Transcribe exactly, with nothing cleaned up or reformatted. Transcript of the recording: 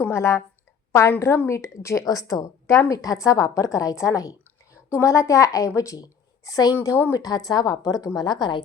तुम्हाला पांढरं मीठ जे असतं त्या मिठाचा वापर करायचा नाही. तुम्हाला त्याऐवजी सैंधव मिठाचा वापर तुम्हाला करायचा.